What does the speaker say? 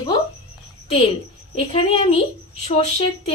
দেব তেল। এখানে আমি সর্ষের তেল।